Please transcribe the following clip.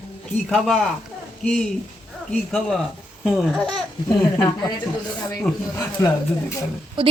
কি খাবা? কি কি খাবা? না, দুধ খাবে।